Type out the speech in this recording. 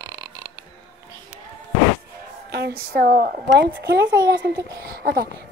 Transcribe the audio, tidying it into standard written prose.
And so, once, can I tell you guys something? Okay.